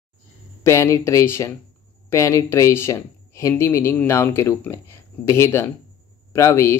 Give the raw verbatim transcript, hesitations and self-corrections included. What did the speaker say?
Penetration, penetration Hindi meaning noun के रूप में भेदन, प्रवेश।